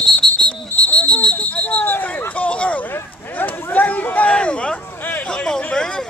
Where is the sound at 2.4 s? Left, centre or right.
Left.